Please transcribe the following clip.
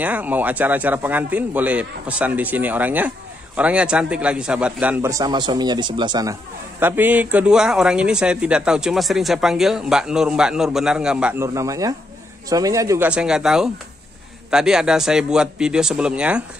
Mau acara-acara pengantin boleh pesan di sini orangnya. Orangnya cantik lagi sahabat, dan bersama suaminya di sebelah sana. Tapi kedua orang ini saya tidak tahu, cuma sering saya panggil Mbak Nur, Mbak Nur, benar nggak Mbak Nur namanya? Suaminya juga saya nggak tahu. Tadi ada saya buat video sebelumnya.